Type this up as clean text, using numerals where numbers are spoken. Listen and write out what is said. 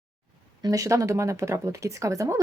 Нещодавно до мене потрапило таке цікаве замовлення.